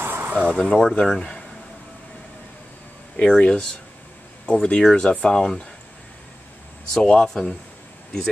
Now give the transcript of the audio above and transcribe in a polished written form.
The northern areas, over the years I've found so often these